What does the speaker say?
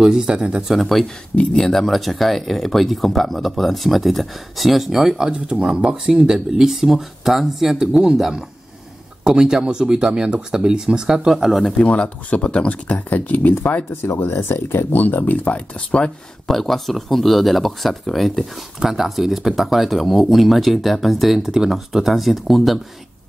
Resiste la tentazione poi di andarmelo a cercare e poi di comprarmelo dopo tantissima attesa. Signore e signori, oggi facciamo un unboxing del bellissimo Transient Gundam. Cominciamo subito ammirando questa bellissima scatola. Allora, nel primo lato qui sopra troviamo scritta HG Build Fighters, il logo della serie che è Gundam Build Fighters Try. Poi qua sullo sfondo della box art, che è veramente fantastico ed è spettacolare, troviamo un'immagine rappresentativa del nostro Transient Gundam.